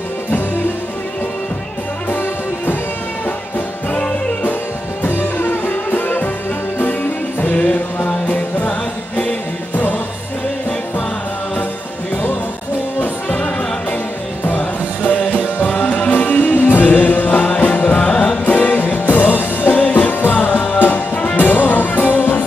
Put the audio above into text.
Τσέλα εντράκτη τσοξεπά, δυο φουστάνι πασεπά. Τσέλα εντράκτη τσοξεπά, δυο.